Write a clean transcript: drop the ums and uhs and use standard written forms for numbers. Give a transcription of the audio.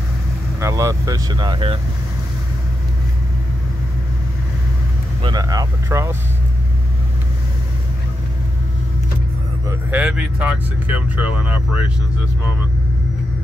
And I love fishing out here. When an albatross. But heavy toxic chemtrailing operations this moment.